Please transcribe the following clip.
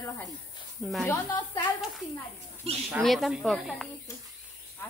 Los aritos. Yo no salgo sin aritos. Ni yo tampoco.